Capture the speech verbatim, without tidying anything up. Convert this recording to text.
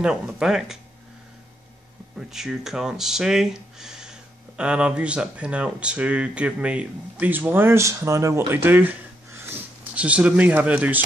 Out on the back, which you can't see, and I've used that pin out to give me these wires, and I know what they do. So instead of me having to do